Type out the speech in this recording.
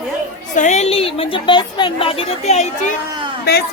सहेली म्हणजे best friend, Bhagirathi आईची बेस्ट.